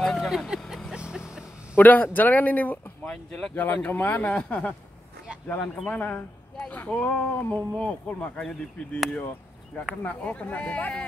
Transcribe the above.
Udah jalan kan ini, Bu? Main jelek. Jalan kemana? Jalan kemana? Oh, mau mukul makanya di video. Nggak kena. Oh, kena deh.